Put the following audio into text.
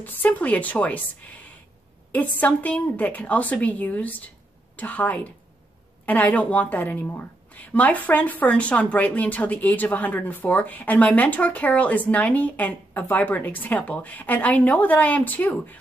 Simply a choice. It's something that can also be used to hide. And I don't want that anymore. My friend Fern shone brightly until the age of 104, and my mentor Carol is 90 and a vibrant example. And I know that I am too.